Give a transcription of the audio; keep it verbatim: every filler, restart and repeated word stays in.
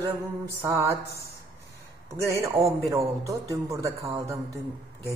Saat bugün yine on bir oldu. Dün burada kaldım. Dün gece.